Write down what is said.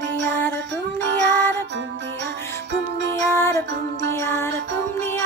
Boom.